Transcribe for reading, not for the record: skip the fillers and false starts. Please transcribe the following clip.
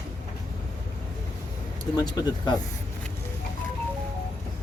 ఇది మంచి పద్ధతి కాదు.